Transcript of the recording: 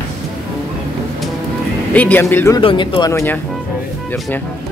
Ih, diambil dulu dong itu anunya, jeruknya.